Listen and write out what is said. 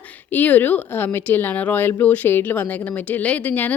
ഈ ഒരു മെറ്റീരിയലാണ്, റോയൽ ബ്ലൂ ഷെയ്ഡിൽ വന്നേക്കുന്ന മെറ്റീരിയൽ. ഇത് ഞാൻ